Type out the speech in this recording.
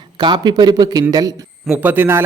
കാപ്പിപ്പരിപ്പ് കിൻഡൽ 34.